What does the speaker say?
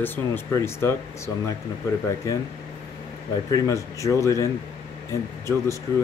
This one was pretty stuck, so I'm not going to put it back in. I pretty much drilled it in and drilled the screw.